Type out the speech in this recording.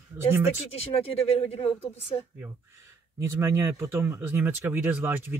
Já se taky těším na těch 9 hodin v autobuse. Jo. Nicméně potom z Německa vyjde zvlášť.